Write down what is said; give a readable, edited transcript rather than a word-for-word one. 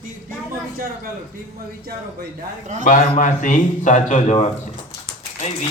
ટીમમાં વિચારો, પેલો ટીમમાં વિચારો ભાઈ, ડાયરેક્ટ. બારમાસી સાચો જવાબ છે. ભાઈ.